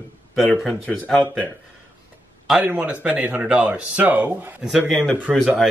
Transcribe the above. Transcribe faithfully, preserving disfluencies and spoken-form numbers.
better printers out there. I didn't want to spend eight hundred dollars, so instead of getting the Prusa i